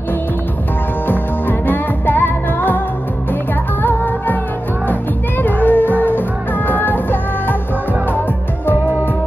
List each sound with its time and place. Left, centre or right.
1.0 s music: left
3.8 s music: left
5.4 s music: left